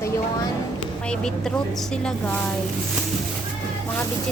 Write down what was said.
So yun, may beetroot sila, guys. Mga.